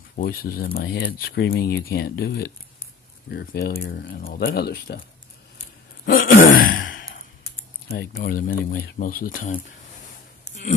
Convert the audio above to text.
Voices in my head screaming, you can't do it, you're a failure, and all that other stuff. I ignore them anyways most of the time.